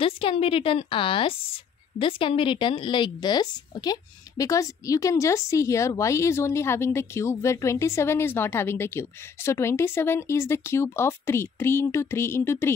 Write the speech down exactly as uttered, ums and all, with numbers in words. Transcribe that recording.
This can be written as, this can be written like this, okay? Because you can just see here y is only having the cube where twenty-seven is not having the cube. So twenty-seven is the cube of three, three into three into three.